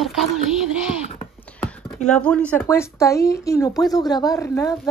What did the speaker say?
Mercado Libre. Y la Bonnie se acuesta ahí y no puedo grabar nada.